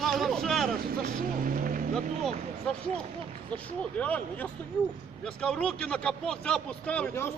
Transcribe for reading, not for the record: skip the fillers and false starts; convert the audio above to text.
Ще раз. За що? На добре. За що, хлопці? За що? Реально, я стою. Я сказав, руки на капот взяв, поставив.